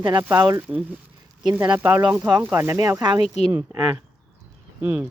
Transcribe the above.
ซาลาเปา กินซาลาเปารองท้องก่อนนะ แม่เอาข้าวให้กิน อ่ะ